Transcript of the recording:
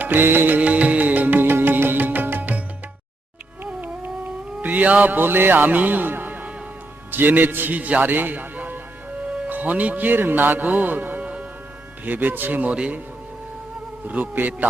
প্রেমী। প্রিয়া বলে আমি জেনেছি যারে, ক্ষণিকের নাগর ভেবেছে মোরে, রূপে।